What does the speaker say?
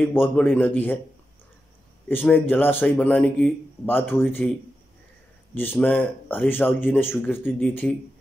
एक बहुत बड़ी नदी है। इसमें एक जलाशय बनाने की बात हुई थी, जिसमें हरीश रावत जी ने स्वीकृति दी थी।